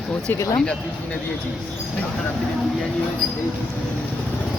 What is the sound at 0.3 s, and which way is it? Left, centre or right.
Speech, left.